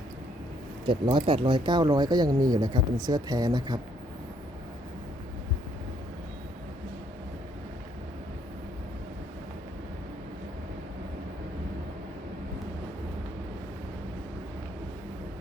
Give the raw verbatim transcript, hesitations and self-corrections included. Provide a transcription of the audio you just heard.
เจ็ดร้อย แปดร้อย เก้าร้อย ก็ยังมีอยู่นะครับ เป็นเสื้อแท้นะครับ